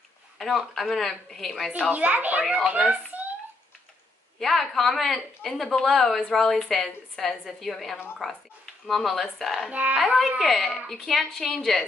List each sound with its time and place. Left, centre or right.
0.4 s a woman's voice: centre
1.9 s a child's voice: right
2.9 s a sound: right
4.4 s a woman's voice: centre
9.7 s a child's voice: right
9.9 s a woman's voice: centre